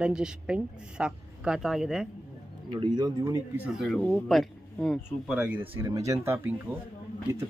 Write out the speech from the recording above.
Orangish pink ಸಖತ್ತಾಗಿದೆ. ನೋಡಿ, ಇದೊಂದು ಯೂನಿಕ್ ಪೀಸ್ ಅಂತ ಹೇಳ್ಬೋದು. ಸೂಪರ್. ಸೂಪರ್ ಆಗಿದೆ ಸೀರೆ, ಮೆಜೆಂತಾ ಪಿಂಕು ವಿತ್.